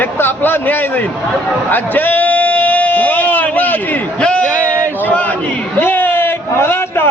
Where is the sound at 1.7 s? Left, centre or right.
Left.